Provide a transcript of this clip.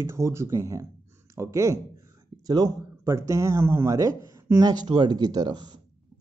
हो चुके हैं। ओके, चलो पढ़ते हैं हम हमारे नेक्स्ट वर्ड की तरफ।